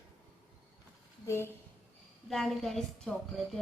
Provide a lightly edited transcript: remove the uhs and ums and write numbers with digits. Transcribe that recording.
ഇതാണ് guys chocolate.